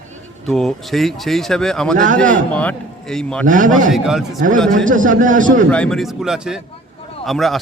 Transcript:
তো সেই হিসাবে আমাদের যে এই মাঠ, এই মাঠের পাশেই গার্লস স্কুল আছে, প্রাইমারি স্কুল আছে। আমরা।